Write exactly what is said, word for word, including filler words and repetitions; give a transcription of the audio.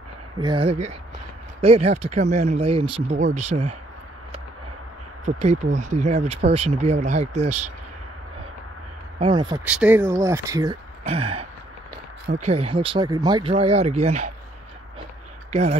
Yeah, I think it, they'd have to come in and lay in some boards uh, for people, the average person, to be able to hike this. I don't know if I can stay to the left here. Okay, looks like it might dry out again. God, I